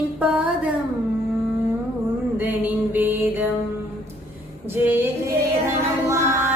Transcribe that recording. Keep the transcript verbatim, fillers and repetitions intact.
பாதம் உந்தனின் வேதம். ஜெய ஜெய ஹனுமான்.